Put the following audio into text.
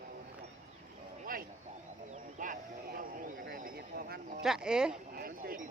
จ๊ะเอ๋